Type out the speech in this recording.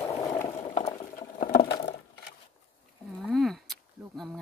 ลูกง